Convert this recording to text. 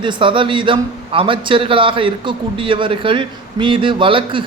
சதவீதம் அமைச்சர்களாக இருக்கக்கூடியவர்கள் மீது வழக்கு.